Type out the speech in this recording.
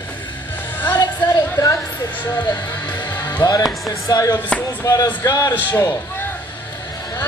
Areks arī traks ir šodien. Areks ir sajūtis uzvaras garšu.